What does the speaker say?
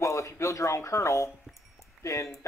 Well, if you build your own kernel, then